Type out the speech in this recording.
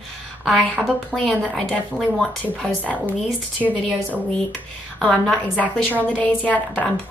I have a plan that I definitely want to post at least 2 videos a week. I'm not exactly sure on the days yet, but I'm